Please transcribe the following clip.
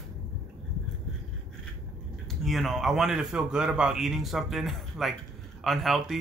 You know, I wanted to feel good about eating something like unhealthy.